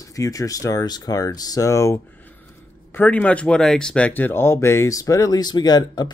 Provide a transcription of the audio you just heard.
Future Stars cards. So pretty much what I expected, all base, but at least we got a